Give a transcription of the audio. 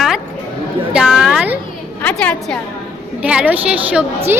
ভাত, ডাল, আচ্ছা আচ্ছা, ঢ্যাঁড়সের সবজি।